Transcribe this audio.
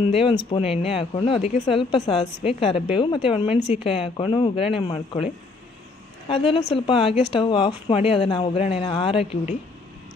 ಒಂದೇ ಒಂದು ಸ್ಪೂನ್ ಎಣ್ಣೆ ಹಾಕ್ಕೊಂಡು ಅದಕ್ಕೆ ಸ್ವಲ್ಪ ಸಾಸಿವೆ, ಕರಿಬೇವು ಮತ್ತು ಒಣಮೆಣ್ಸಿಕಾಯಿ ಹಾಕ್ಕೊಂಡು ಒಗ್ಗರಣೆ ಮಾಡ್ಕೊಳ್ಳಿ. ಅದನ್ನು ಸ್ವಲ್ಪ ಹಾಗೆ ಸ್ಟವ್ ಆಫ್ ಮಾಡಿ ಅದನ್ನು ಒಗ್ಗರಣೆನ ಆರಕ್ಕೆ ಬಿಡಿ.